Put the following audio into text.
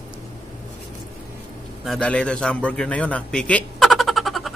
Nadali ito sa hamburger na yun ha. Piki.